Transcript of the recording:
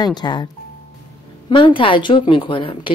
کرد. من تعجب می‌کنم که.